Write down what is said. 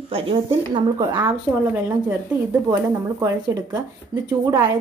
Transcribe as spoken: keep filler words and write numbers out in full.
പരുവത്തിൽ നമ്മൾ ആവശ്യമുള്ള വെള്ളം ചേർത്ത് ഇതുപോലെ നമ്മൾ കുഴച്ചെടുക്കുക. ഇത് ചൂടായ.